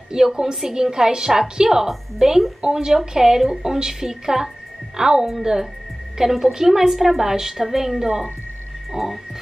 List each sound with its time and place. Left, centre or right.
0.1 s a woman's voice: centre
6.3 s a woman's voice: centre